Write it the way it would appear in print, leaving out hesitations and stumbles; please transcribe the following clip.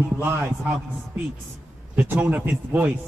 He lies, how he speaks, the tone of his voice.